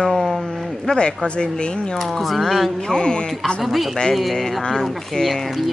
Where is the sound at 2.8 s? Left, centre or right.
Centre.